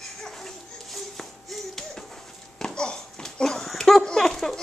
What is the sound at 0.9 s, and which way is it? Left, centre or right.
Music, centre.